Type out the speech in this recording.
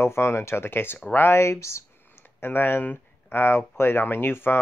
Phone until the case arrives, and then I'll put it on my new phone.